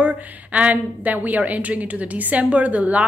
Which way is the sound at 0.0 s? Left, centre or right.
Right.